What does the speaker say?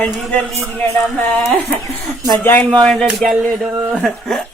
జీతాలు తీసినాడమ్మా మా జగన్మోహన్ రెడ్డికి వెళ్ళలేడు.